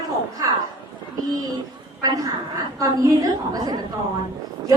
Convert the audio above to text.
ถมค่ะ มีปัญหาตอนนี้ในเรื่องของเกษตรกรเยอะ